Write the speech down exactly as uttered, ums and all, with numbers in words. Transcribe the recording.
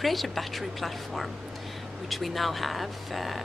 Create a battery platform, which we now have. Uh,